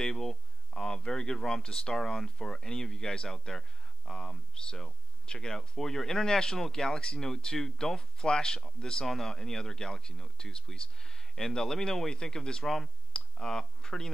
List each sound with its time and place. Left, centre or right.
0.0 s speech: centre
4.6 s speech: centre
12.6 s speech: centre
13.1 s speech: centre